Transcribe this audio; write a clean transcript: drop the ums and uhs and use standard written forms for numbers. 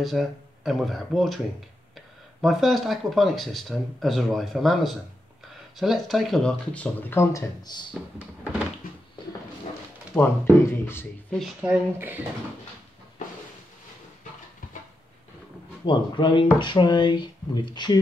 And without watering. My first aquaponic system has arrived from Amazon, so let's take a look at some of the contents. One PVC fish tank, one growing tray with tube